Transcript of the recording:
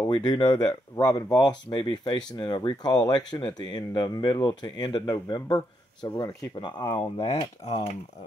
We do know that Robin Vos may be facing a recall election in the middle to end of November, so we're going to keep an eye on that.